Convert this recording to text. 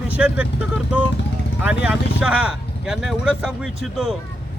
निषेध व्यक्त करतो आणि अमित शहा यांना एवढंच सांगू इच्छितो.